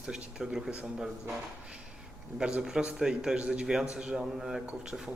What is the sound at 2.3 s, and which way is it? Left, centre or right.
Speech, centre.